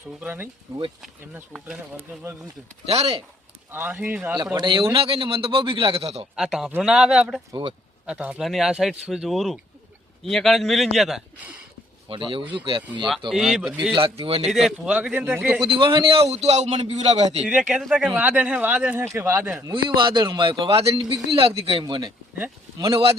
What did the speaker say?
છોકરા નહીં, ઓય. એમના છોકરાને વર્ગર વર્ગ હતું. ચારે. એટલે આહી આપણે પડે એવું ના કહીને મને તો બહુ બીક લાગતો હતો. આ તાંભલો ના આવે આપણે. ઓય. આ તાંભલાની આ સાઈડ ઓરું અહીંયા કારણે જ મિલીને ગયા હતા. પડે એવું શું કહે તું એક તો મને તો બીક લાગતી હોય ને એ જે ભુવા કે હું તો કોઈ વાહને આવું તું આવું મને બીવરાવે હતી. ઈ કહેતા હતા કે વાદળ હે, વાદળ હે કે વાદળ. હું ઈ વાદળ માં કોઈ વાદળની બીક નહીં લાગતી કઈ મને. હે? મને વાદળ.